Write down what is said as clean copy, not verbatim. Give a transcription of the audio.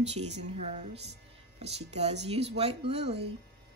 Cheese in hers, but she does use white lily.